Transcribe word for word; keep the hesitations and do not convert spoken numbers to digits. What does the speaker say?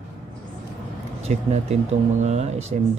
Check natin tong mga S M D.